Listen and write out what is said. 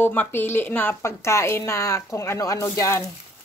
Mapili na pagkain na kung ano-ano dyan.